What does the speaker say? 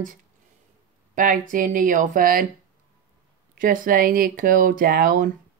Baked in the oven, just letting it cool down.